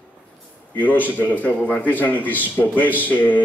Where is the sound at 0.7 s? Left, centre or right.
Left.